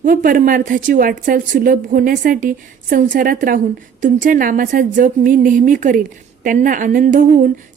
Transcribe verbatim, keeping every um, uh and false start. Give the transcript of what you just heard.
व परमार्थाची वाटचाल सुलभ होण्यासाठी संसारात राहून तुमच्या नामाचा जप मी नेहमी करील. त्यांना आनंद होऊन.